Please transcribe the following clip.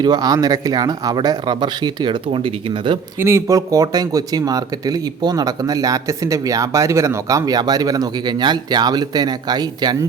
രൂപ ആ നിരക്കിലാണ് അവിടെ റബ്ബർ ഷീറ്റ് എടുത്തുകൊണ്ടിരിക്കുന്നത്. ഇനിയിപ്പോൾ കോട്ടയം കൊച്ചി മാർക്കറ്റിൽ ഇപ്പോൾ നടക്കുന്ന ലാറ്റക്സിന്റെ വ്യാപാരി വില നോക്കാം. വ്യാപാരി വില നോക്കിക്കഴിഞ്ഞാൽ രാവിലത്തേനേക്കായി 2